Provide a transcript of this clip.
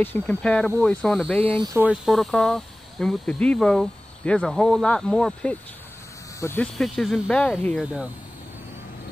Compatible. It's on the Beiyang Toys protocol, and with the Devo, there's a whole lot more pitch. But this pitch isn't bad here though.